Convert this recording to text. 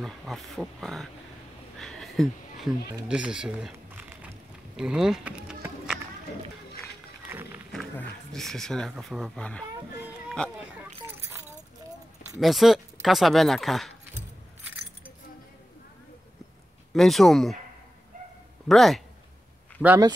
No afo paa. This is it. This is sɛnea akɔfo bɛba no. Mɛsɛ kasa bɛ na ka. Me nso mu. Brɛ. Bra me.